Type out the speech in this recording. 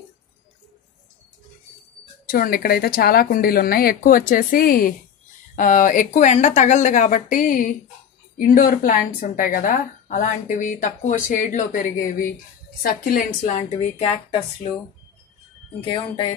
చూడండి, ఇక్కడైతే చాలా కుండీలు ఉన్నాయి. ఎక్కువ వచ్చేసి ఎక్కువ ఎండ తగలదు కాబట్టి ఇండోర్ ప్లాంట్స్ ఉంటాయి కదా, అలాంటివి, తక్కువ షేడ్లో పెరిగేవి, సక్యులెంట్స్ లాంటివి, క్యాక్టస్లు, ఇంకేముంటాయి.